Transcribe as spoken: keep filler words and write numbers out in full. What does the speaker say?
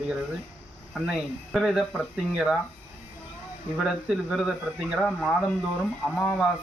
அன்னை விபரீத பிரத்திங்கரா. இவ்விடத்தில் விபரீத பிரத்திங்கரா மாதந்தோறும் அமாவாசை.